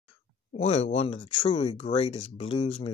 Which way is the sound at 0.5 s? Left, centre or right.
Left.